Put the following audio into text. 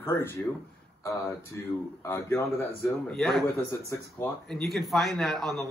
Encourage you to get onto that Zoom and pray with us at 6 o'clock. And you can find that on the